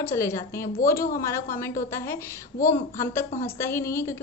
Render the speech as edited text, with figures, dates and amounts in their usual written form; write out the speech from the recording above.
चले जाते हैं। वो जो हमारा कमेंट होता है वो हम तक पहुंचता ही नहीं है, क्योंकि।